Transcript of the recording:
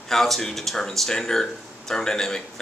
How to determine standard thermodynamic